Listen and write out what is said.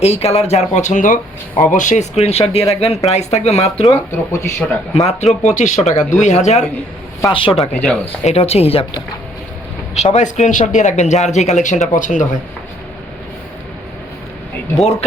এই কালার যার পছন্দ অবশ্যই স্ক্রিনশট দিয়ে রাখবেন। প্রাইস থাকবে মাত্র মাত্র 2500 টাকা। মাত্র 2500 টাকা, 2500 টাকা। হিজাব আছে। এটা হচ্ছে হিজাবটা। সবাই স্ক্রিনশট দিয়ে রাখবেন যার যে কালেকশনটা পছন্দ হয়। বোরকা।